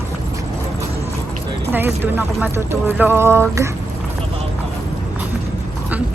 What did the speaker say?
Dahil doon ako matutulog. Ang